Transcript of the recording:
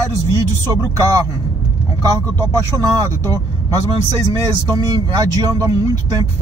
Vários vídeos sobre o carro. É um carro que eu tô apaixonado, tô mais ou menos 6 meses, tô me adiando há muito tempo.